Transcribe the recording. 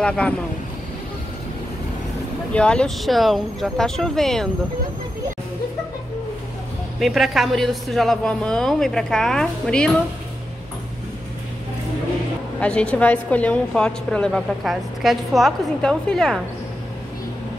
Lavar a mão. E olha o chão, já tá chovendo. Vem pra cá, Murilo, se tu já lavou a mão. Vem pra cá, Murilo. A gente vai escolher um pote pra levar pra casa. Tu quer de flocos então, filha?